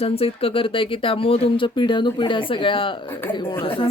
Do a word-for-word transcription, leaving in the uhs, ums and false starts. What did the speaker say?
इतकं करताय की त्यामुळे तुमच्या पिढ्यानुपिढ्या सगळ्या हे होणार.